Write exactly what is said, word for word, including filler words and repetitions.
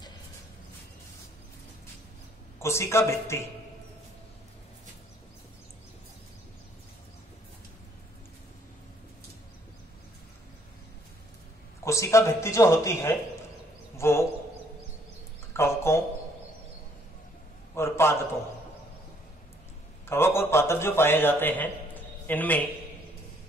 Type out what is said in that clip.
कोशिका भित्ति। कोशिका भित्ति जो होती है वो कवकों और पादपों, कवक और पादप जो पाए जाते हैं इनमें।